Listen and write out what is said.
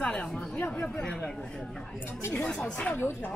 大两吗？不要不要不要！这里很少吃到油条。